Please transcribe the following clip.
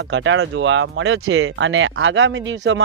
ઘટાડો જોવા મળ્યો છે અને આગામી દિવસોમાં.